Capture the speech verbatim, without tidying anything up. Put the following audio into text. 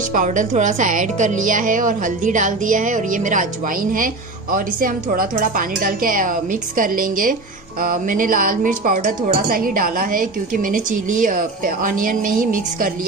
Powder थोड़ा सा add कर लिया है और हल्दी डाल दिया है और ये मेरा अजवाइन है और इसे हम थोड़ा थोड़ा पानी डाल के मिक्स कर लेंगे। आ, मैंने लाल मिर्च पाउडर थोड़ा सा ही डाला है क्योंकि मैंने चिली ऑनियन में ही मिक्स कर लिया।